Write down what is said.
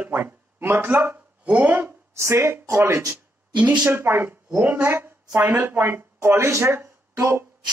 Point, मतलब home से college. Initial point home है, final point college है। तो।